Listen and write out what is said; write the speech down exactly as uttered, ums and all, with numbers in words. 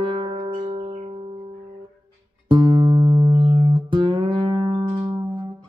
(no speech)